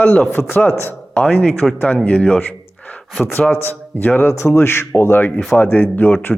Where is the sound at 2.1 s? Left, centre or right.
Centre.